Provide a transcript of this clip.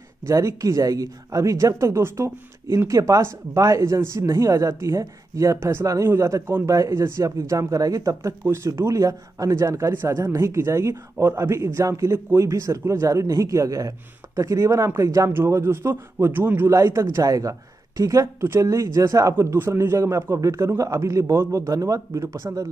जारी की जाएगी। अभी जब तक दोस्तों इनके पास बाह्य एजेंसी नहीं आ जाती है या फैसला नहीं हो जाता कौन बाह्य एजेंसी आपकी एग्जाम कराएगी, तब तक कोई शेड्यूल या अन्य जानकारी साझा नहीं की जाएगी। और अभी एग्जाम के लिए कोई भी सर्कुलर जारी नहीं किया गया है। तकरीबन आपका एग्जाम जो होगा दोस्तों वो जून जुलाई तक जाएगा, ठीक है। तो चलिए, जैसा आपको दूसरा न्यूज आएगा मैं आपको अपडेट करूंगा। अभी लिए बहुत बहुत धन्यवाद। वीडियो पसंद आए।